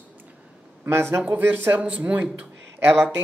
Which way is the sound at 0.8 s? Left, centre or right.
Right.